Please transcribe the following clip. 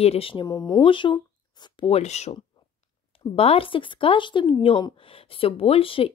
Теперешнему мужу в Польшу. Барсик с каждым днем все больше.